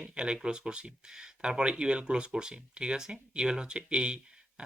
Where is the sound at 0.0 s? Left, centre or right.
Right.